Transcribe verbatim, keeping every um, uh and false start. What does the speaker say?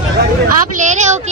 आप ले रहे हो क्या?